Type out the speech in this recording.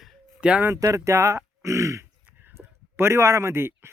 त्यानंतर त्या परिवारामध्ये.